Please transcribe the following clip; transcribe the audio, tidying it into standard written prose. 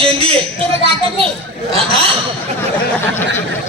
शेंदी. तिला जात नाही. हा?